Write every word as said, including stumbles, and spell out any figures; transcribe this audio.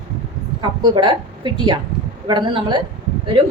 Cup ഇവിടെ fit ചെയ്യണം. ഇവിടെ നിന്ന് നമ്മൾ ഒരു.